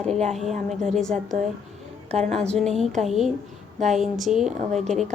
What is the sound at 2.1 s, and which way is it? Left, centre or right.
Speech, right.